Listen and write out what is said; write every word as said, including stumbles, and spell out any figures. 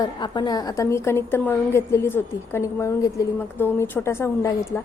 आपण आता मी कणिक तर मळून घेतलेलीच होती, कणिक मळून घेतलेली. मग तो मी छोटासा हुंडा घेतला.